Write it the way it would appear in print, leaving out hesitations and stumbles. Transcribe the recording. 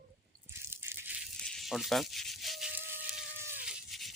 ನೋಡಿ ಫ್ರೆಂಡ್ಸ್.